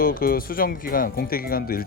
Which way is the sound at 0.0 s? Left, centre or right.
Left.